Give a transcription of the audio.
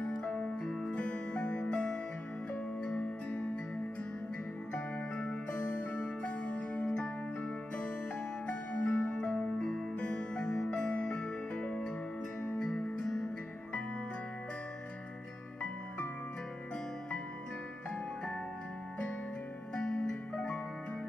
(no speech)